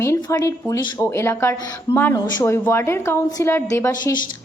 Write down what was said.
মিল ফাঁড়ির পুলিশ ও এলাকার মানুষ ওই ওয়ার্ডের কাউন্সিলর দেবাশিস।